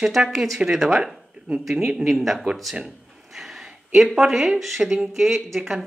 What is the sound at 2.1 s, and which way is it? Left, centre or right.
Speech, centre.